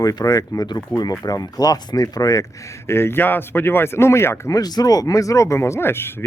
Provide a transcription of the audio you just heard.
Проект ми друкуємо, прям класний проект. Я сподіваюся, ну ми як? Ми зробимо, знаєш,